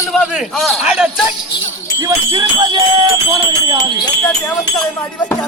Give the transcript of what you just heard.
சொல்லுவது, இவன் திருப்பதியே போனது கிடையாது. எந்த தேவஸ்தானம் அடி வைக்க.